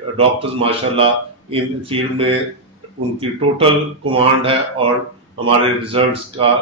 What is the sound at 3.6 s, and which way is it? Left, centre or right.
A man's voice, centre.